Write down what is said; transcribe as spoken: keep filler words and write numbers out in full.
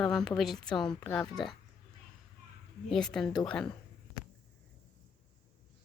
Wam powiedzieć całą prawdę. Jestem duchem.